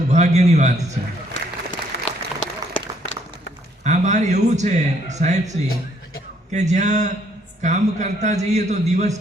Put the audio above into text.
સૌભાગ્યની વાત છે. આ બાર એવું છે સાહેબશ્રી કે જ્યાં કામ કરતા જઈએ તો દિવસ.